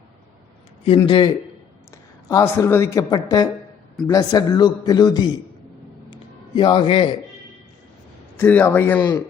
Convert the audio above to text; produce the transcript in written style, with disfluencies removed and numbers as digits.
இன்று ஆசிர்வதிக்கப்பட்ட blessed look பெலூதி யாக திரு அவையில்.